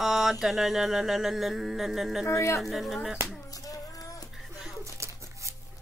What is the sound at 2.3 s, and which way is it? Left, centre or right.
Speech, left.